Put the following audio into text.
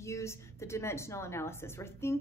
Use the dimensional analysis. We're thinking